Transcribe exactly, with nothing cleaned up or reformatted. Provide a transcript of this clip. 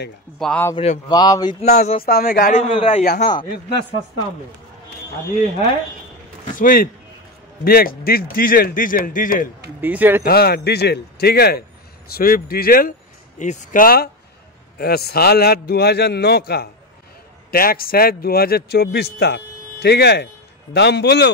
बाप रे बाप, इतना सस्ता में गाड़ी मिल रहा है यहाँ, इतना सस्ता में। और ये है Swift B X diesel diesel diesel diesel, हाँ डीजल, ठीक है, स्विफ्ट डीजल। इसका साल है दो हज़ार नौ का, टैक्स है दो हज़ार चौबीस तक, ठीक है। दाम बोलो।